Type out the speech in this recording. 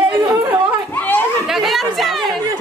দেখা যাচ্ছে।